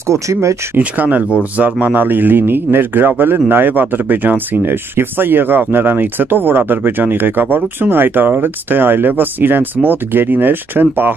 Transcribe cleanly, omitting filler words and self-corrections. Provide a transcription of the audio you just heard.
Կոչի մեջ, ինչքան էլ որ զարմանալի լինի, ներգրավել են նաև ադրբեջանցիներ։ Եվ սա եղավ նրանից հետո, որ Ադրբեջանի ղեկավարությունը հայտարարեց, թե այլևս իրենց մոտ գերիներ չեն։